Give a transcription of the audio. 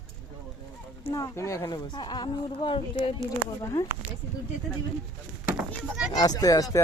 না, তুমি এখানে বসো। আমি উঠবো আর ভিডিও করবো। হ্যাঁ, আস্তে আস্তে।